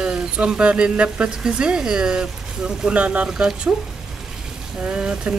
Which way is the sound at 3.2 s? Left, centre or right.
Centre.